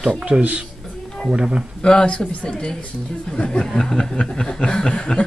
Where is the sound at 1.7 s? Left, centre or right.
Left.